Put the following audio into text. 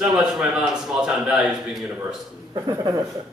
So much for my mom's small town values being universal.